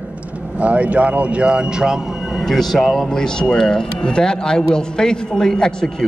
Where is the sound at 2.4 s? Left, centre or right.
Centre.